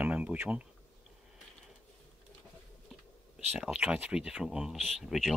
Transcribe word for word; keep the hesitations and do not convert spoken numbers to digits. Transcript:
Remember which one. So I'll try three different ones. Original.